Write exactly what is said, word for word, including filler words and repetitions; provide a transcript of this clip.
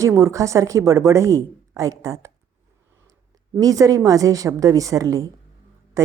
मूर्खासारखी बडबडही ऐकतात. मी जरी माझे शब्द विसरले.